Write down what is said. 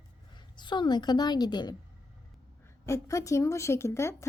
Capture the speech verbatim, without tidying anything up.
Sonuna kadar gidelim. Evet, patiğimi bu şekilde.